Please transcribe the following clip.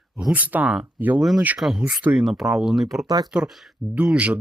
Густа ялиночка, густий направлений протектор, дуже.